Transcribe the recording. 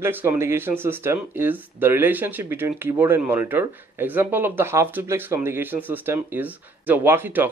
Duplex communication system is the relationship between keyboard and monitor. Example of the half duplex communication system is the walkie-talkie.